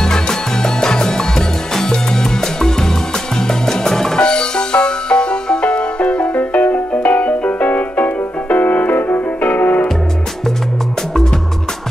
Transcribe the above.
(no speech)